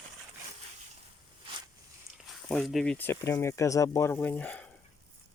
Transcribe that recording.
Ось дивіться, прям яке забарвлення.